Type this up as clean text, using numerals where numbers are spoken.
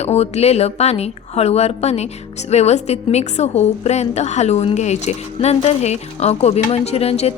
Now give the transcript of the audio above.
ओतलेलं पाणी हळुवारपणे व्यवस्थित मिक्स होऊपर्यंत हलवून घ्यायचे. नंतर हे कोबी मंचुरियनचे.